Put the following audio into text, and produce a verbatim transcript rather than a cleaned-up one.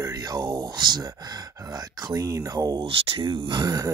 Dirty holes. I like clean holes too.